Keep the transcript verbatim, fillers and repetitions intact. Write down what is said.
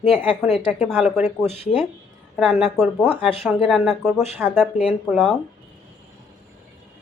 নিয়ে এখন এটাকে ভালো করে কষিয়ে রান্না করব। আর সঙ্গে রান্না করব সাদা প্লেন পোলাও।